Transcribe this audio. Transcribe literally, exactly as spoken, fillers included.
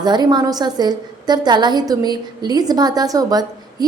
आजारी माणूस असेल तर त्यालाही तुम्ही लीच भातासोबत ही.